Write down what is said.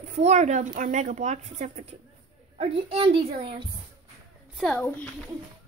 Four of them are Mega Bloks except for two. And DJ Lance. So.